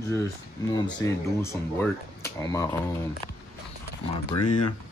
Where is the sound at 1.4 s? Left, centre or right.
Centre.